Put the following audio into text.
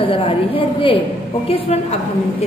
नजर आ रही है रे। ओके स्टूडेंट, अब हम इनके